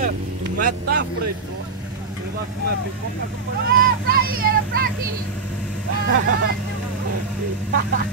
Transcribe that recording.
O tomate está frito. Ele vai comer pipoca com Não era pra aí, era pra aqui.